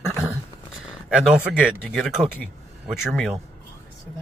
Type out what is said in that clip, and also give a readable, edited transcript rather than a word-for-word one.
And don't forget to get a cookie with your meal.